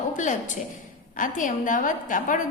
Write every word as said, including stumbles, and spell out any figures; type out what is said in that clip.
ઉપલબ્ધ છે. આથી અમદાવાદ કાપડ.